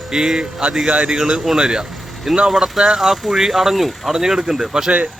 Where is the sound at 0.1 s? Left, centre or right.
Centre.